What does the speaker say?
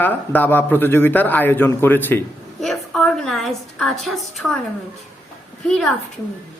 দাবা প্রতিযোগিতার আয়োজন করেছে। We have organized a chess tournament. Repeat after me.